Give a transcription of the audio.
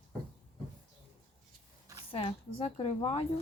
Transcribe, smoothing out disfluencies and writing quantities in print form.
Все, закриваю.